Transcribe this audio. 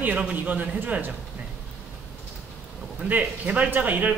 여러분 이거는 해줘야죠. 네. 근데 개발자가 일할